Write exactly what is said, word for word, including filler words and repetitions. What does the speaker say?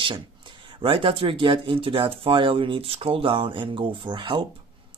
Right after you get into that file, you need to scroll down and go for help.